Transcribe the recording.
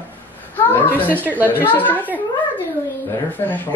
Let your sister go there. Let her finish.